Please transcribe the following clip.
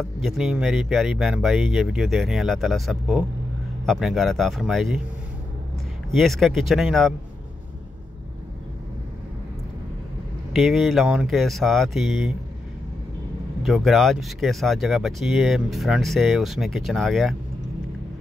जितनी मेरी प्यारी बहन भाई ये वीडियो देख रहे हैं, अल्लाह ताला सबको अपने घर अता फरमाए जी। ये इसका किचन है जनाब। टीवी लॉन के साथ ही जो गराज उसके साथ जगह बची है फ्रंट से, उसमें किचन आ गया।